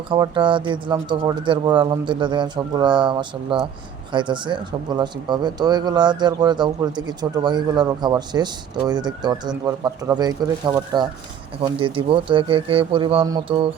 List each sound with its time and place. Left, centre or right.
0.1 s speech: centre